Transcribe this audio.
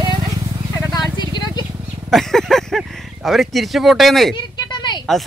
അവർ തിരിച്ചു പോട്ടേന്നേ. അത്.